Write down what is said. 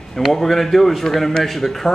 And what we're going to do is we're going to measure the current.